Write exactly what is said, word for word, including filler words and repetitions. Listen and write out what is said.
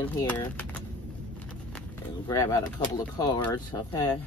In here and grab out a couple of cards, okay?